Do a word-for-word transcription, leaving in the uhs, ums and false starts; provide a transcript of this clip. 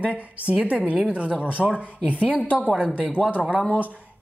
siete milímetros de grosor y ciento cuarenta y cuatro gramos.